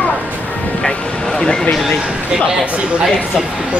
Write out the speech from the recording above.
Kijk, in de tweede week.